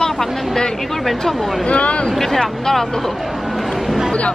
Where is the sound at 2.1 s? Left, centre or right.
Centre.